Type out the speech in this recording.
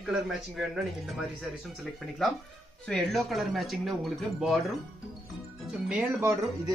Colour matching வேணும்னா நீங்க இந்த மாதிரி சாரீஸும் செலக்ட் பண்ணிக்கலாம். So yellow colour மேட்சிங்ல உங்களுக்கு பார்டரும், ஸோ மேல் பார்டரும் இது.